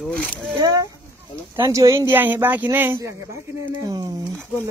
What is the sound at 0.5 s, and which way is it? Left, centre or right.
Speech, right.